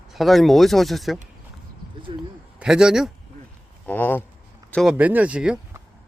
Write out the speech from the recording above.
사장님 어디서 오셨어요? 대전이요? 대전이요? 아, 저거 몇 년씩이요?